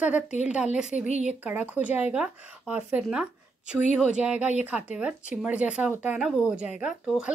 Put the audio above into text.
ज़्यादा तेल डालने से भी ये कड़क हो जाएगा और फिर ना चुई हो जाएगा, ये खाते वक्त चिमड़ जैसा होता है ना वो हो जाएगा। तो।